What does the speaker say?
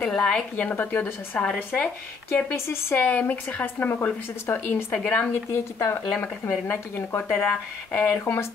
Like για να δω ότι όντως σας άρεσε και επίσης μην ξεχάσετε να με ακολουθήσετε στο Instagram, γιατί εκεί τα λέμε καθημερινά και γενικότερα ερχόμαστε.